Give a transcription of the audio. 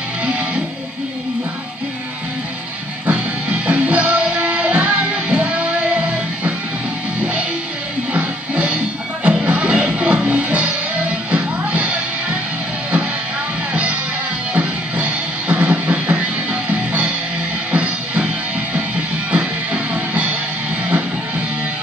You're taking my time. You know that I'm rebellious. Taking my space, it's on you.